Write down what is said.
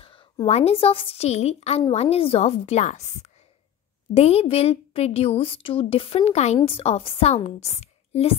One is of steel and one is of glass. They will produce two different kinds of sounds. Listen.